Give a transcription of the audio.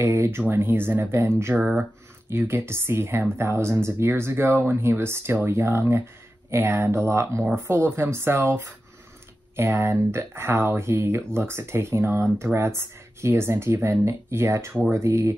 Age when he's an Avenger. You get to see him thousands of years ago when he was still young and a lot more full of himself, and how he looks at taking on threats he isn't even yet worthy.